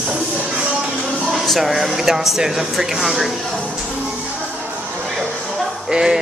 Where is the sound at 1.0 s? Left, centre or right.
Centre.